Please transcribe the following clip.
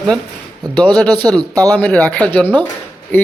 আপনার দরজাটা হচ্ছে তালা মেরে রাখার জন্য। এই।